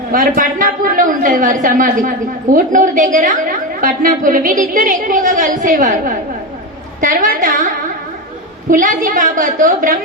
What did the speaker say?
వారు పట్నాపూర్ లో ఉంటది వారి సమాధి, ఊట్నూరు దగ్గర పట్నాపూర్. వీళ్ళిద్దరు ఎక్కువగా కలిసేవారు. తర్వాత ఫులాజీ బాబాతో